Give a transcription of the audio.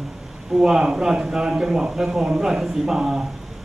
ผู้ว่าราชการจังหวัดนครราชสีมา